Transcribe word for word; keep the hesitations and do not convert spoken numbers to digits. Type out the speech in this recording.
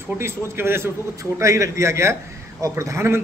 छोटी सोच की वजह से उसको छोटा ही रख दिया गया है। और प्रधानमंत्री।